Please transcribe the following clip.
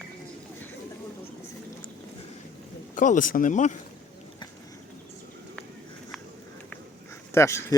Колеса нема. Теж.